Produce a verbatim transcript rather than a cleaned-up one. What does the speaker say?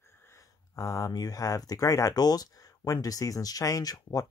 Um, you have The Great Outdoors, When Do Seasons Change? What